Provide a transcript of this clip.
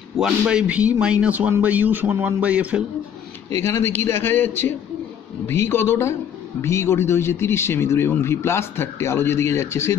One by V minus one by U সমান one by FL. এখানেতে কি দেখা যাচ্ছে? ভি কতটা? ভি গঠিত হয়েছে 30 সেমি দূরে এবং ভি প্লাস 30, আলো যেদিকে যাচ্ছে সে।